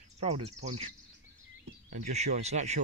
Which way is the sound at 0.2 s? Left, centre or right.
Centre.